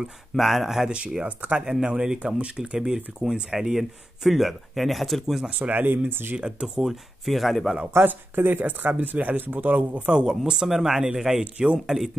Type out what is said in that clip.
مع هذا الشيء يا أصدقاء، لأن هنالك مشكل كبير في ال coins حاليا في اللعبة، يعني حتى ال coins نحصل عليه من تسجيل الدخول في غالب الأوقات. كذلك أصدقاء بالنسبة لحدث البطولة فهو مستمر معنا لغاية يوم الاثنين.